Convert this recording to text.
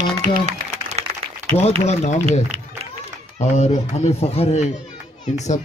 का बहुत बड़ा नाम है और हमें फख्र है इन सब।